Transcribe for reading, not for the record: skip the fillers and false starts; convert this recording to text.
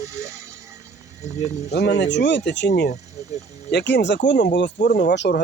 Ви мене чуєте чи ні? Яким законом було створено вашу організацію?